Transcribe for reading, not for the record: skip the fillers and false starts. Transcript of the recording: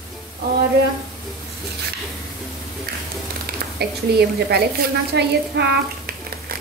और एक्चुअली ये मुझे पहले खोलना चाहिए था।